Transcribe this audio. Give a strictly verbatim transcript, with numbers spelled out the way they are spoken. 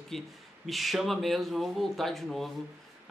Que me chama mesmo, eu vou voltar de novo.